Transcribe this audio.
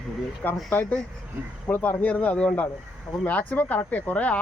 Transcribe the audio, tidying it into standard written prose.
കറക്റ്റായിട്ട് നമ്മൾ പറഞ്ഞു തരുന്നത് അതുകൊണ്ടാണ്. അപ്പോൾ മാക്സിമം കറക്റ്റ് കുറേ.